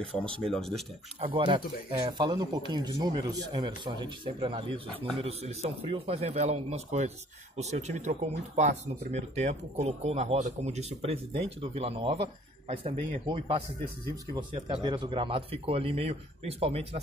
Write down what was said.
Performance melhor nos dois tempos. Agora, falando um pouquinho de números, Emerson, a gente sempre analisa os números, eles são frios, mas revelam algumas coisas. O seu time trocou muito passe no primeiro tempo, colocou na roda, como disse o presidente do Vila Nova, mas também errou em passes decisivos que você até a beira do gramado ficou ali meio, principalmente na